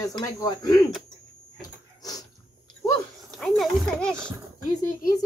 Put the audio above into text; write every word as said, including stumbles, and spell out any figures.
Oh my God. Woo. I nearly finished. Easy, easy.